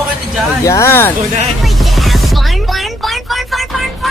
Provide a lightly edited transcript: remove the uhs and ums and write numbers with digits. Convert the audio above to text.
Ayan. Fun, fun, fun, fun, fun, fun.